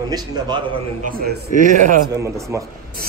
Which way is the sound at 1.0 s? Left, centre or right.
Right.